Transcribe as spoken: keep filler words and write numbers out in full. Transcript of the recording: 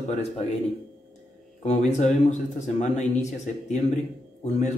Para Spaghetti. Como bien sabemos, esta semana inicia septiembre, un mes.